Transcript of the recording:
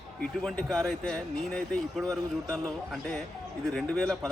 ఇటువంటి కార్ అయితే నేనైతే ఇప్పటి వరకు చూడటంలో, అంటే ఇది 2016.